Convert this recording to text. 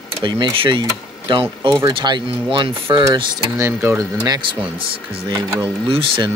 But you make sure you don't over tighten one first and then go to the next ones, because they will loosen